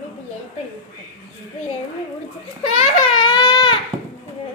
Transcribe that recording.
இப்போ ஹெல்ப் பண்ணிட்டு இருக்கேன். இப்போ இதை வந்து உரிச்சு.